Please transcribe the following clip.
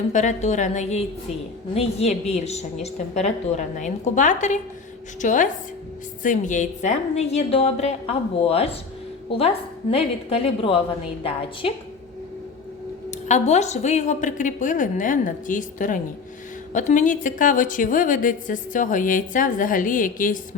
Температура на яйці не є більша, ніж температура на інкубаторі, щось з цим яйцем не є добре, або ж у вас не відкалібрований датчик, або ж ви його прикріпили не на тій стороні. От мені цікаво, чи виведеться з цього яйця взагалі якийсь.